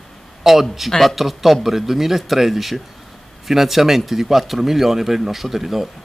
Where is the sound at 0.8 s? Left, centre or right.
Centre.